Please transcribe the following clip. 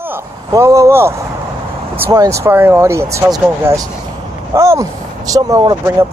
Well. It's my inspiring audience. How's it going, guys? Something I want to bring up.